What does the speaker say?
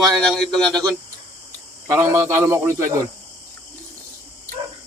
Kumain ng itlog ng dragon. Parang matatalo mo ako nito, idol.